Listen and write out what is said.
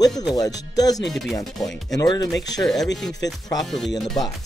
Width of the ledge does need to be on point in order to make sure everything fits properly in the box.